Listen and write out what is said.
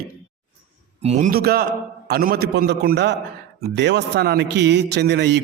ముందుగా అనుమతి పొందకుండా దేవస్థానానికి చెందిన ఈ